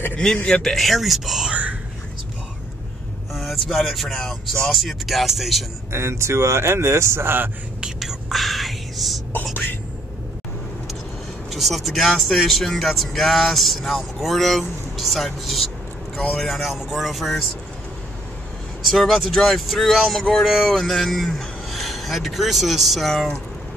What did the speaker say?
Meet me up at Harry's Bar. Harry's Bar. That's about it for now. So I'll see you at the gas station. And to end this, keep your eyes open. Just left the gas station, got some gas in Alamogordo. Decided to just go all the way down to Alamogordo first. So we're about to drive through Alamogordo and then head to Cruces. So.